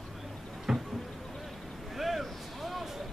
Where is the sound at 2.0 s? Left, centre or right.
Centre.